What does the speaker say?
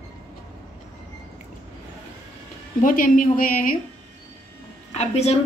बहुत यम्मी हो गया है, आप भी ज़रूर।